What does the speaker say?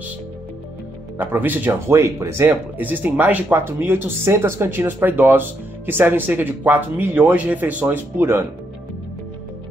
Na província de Anhui, por exemplo, existem mais de 4.800 cantinas para idosos que servem cerca de 4 milhões de refeições por ano.